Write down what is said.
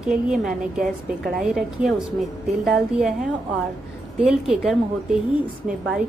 के लिए मैंने गैस पे कढ़ाई रखी है, उसमें तेल डाल दिया है और तेल के गर्म होते ही इसमें बारीक